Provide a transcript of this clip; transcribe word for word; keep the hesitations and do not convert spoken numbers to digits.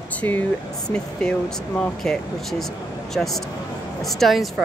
To Smithfield Market, which is just a stone's throw.